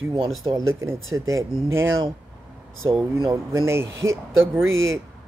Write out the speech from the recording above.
You want to start looking into that now. So, you know, when they hit the grid,